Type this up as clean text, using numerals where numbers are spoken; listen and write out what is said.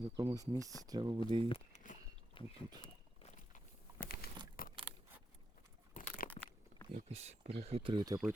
В якомусь місці треба буде її отут якось перехитрити, а потім.